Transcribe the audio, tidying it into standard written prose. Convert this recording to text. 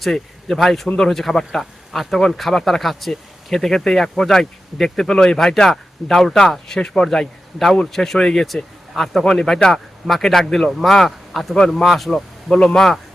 যে ভাই সুন্দর হয়েছে খাবারটা। আর তখন খাবার তারা খাচ্ছে, খেতে খেতে এক পর্যায়ে দেখতে পেলো এই ভাইটা ডাউলটা শেষ পর্যায়ে, ডাউল শেষ হয়ে গিয়েছে। আর তখন এই ভাইটা মাকে ডাক দিল, মা। আর তখন মা আসলো, বললো মা।